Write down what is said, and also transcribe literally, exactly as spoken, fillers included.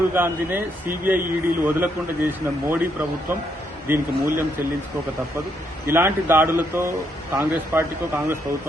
గాంధీనే CBI, ఈడీలు వదలకుండా చేసిన మోడీ ప్రభుత్వం దీనికి మూల్యం చెల్లించుకోక తప్పదు. ఇలాంటి దాడులతో కాంగ్రెస్ పార్టీకో, కాంగ్రెస్ ప్రభుత్వం.